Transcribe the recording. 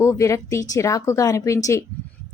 విరక్తి చిరాకుగా అనిపించి.